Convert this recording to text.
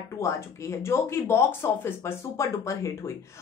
2 आ चुकी है, जो कि बॉक्स ऑफिस पर super duper hit हुई।